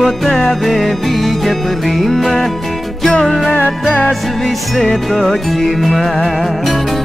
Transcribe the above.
Τίποτα δεν πήγε πρίμα κι όλα τα σβήσε το κύμα.